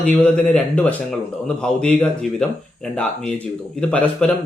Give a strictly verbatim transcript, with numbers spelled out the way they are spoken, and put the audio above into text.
ജീവിതത്തിന് രണ്ട് വശങ്ങളുണ്ട്. ഒന്ന് ഭൗതിക ജീവിതം, രണ്ട് ആത്മീയ ജീവിതവും. ഇത് പരസ്പരം.